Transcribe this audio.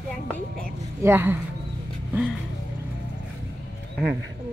Trang trí đẹp. Dạ.